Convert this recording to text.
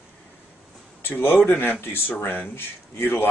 To load an empty syringe, utilize